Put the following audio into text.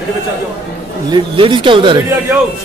Ladies क्या उधर है?